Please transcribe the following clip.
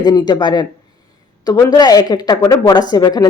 নিতে পারেন। তো বন্ধুরা, এক একটা করে বড়া শেপ এখানে।